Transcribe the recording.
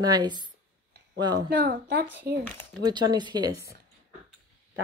Nice. Well, No, that's his. Which one is his?